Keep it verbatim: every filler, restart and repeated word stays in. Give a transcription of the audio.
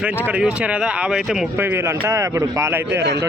Friends, ఇక్కడ చూసారు కదా, ఆవు అయితే ముప్పై వేలు అంట. ఇప్పుడు పాలు అయితే రెండు.